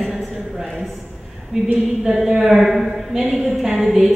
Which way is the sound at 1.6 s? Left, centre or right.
Centre.